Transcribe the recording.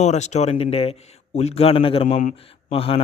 റെസ്റ്റോറൻറ്റിന്റെ ഉദ്ഘാടന കർമ്മം. മഹാന.